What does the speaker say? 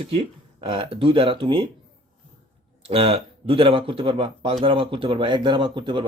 কি 2 দ্বারা তুমি 2 দ্বারা ভাগ করতে পারবা, 5 দ্বারা ভাগ করতে পারবা, 1 দ্বারা ভাগ করতে পারবা।